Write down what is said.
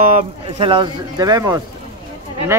Se los debemos.